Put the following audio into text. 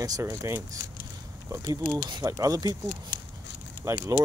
Certain things. But people, like other people, like Lord.